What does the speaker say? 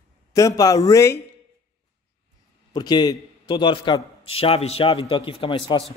Tampa Ray, porque toda hora fica chave, chave, então aqui fica mais fácil.